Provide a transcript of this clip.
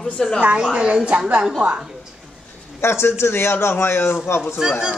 哪一个人讲乱话？要真正的要乱画，又画不出来。